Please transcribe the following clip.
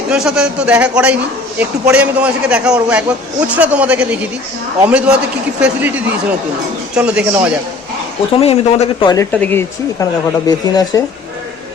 একজনের সাথে তো দেখা করাইনি, একটু পরেই আমি তোমার সাথে দেখা করবো। একবার কোচটা তোমাদেরকে দেখিয়ে দিই, অমৃত ভারতে কী কী ফেসিলিটি দিয়েছে নতুন, চলো দেখে নেওয়া যাক। প্রথমেই আমি তোমাদেরকে টয়লেটটা দেখিয়ে দিচ্ছি। এখানে দেখো একটা বেসিন আছে।